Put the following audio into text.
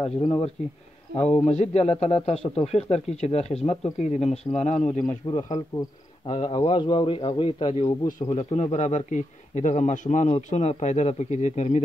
اجرونه ورکړي او مزید دی الله تعالی تاسو توفیق درکړي چې دا خدمت وکړي، د مسلمانانو د مجبورو خلکو اواز واوري، هغوی ته د اوبو سهولتونه برابر کړي. دغه ماشومانو څونه فایده ده پکې د ګرمي.